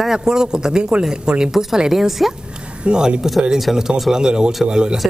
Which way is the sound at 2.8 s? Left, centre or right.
Right.